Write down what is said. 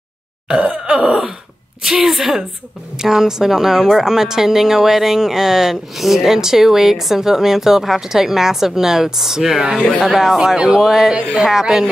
Oh, Jesus. I honestly don't know. I'm attending a wedding in 2 weeks, and me and Philip have to take massive notes about like what happened.